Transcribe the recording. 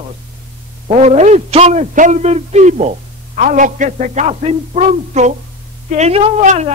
Por eso les advertimos a los que se casen pronto que no van.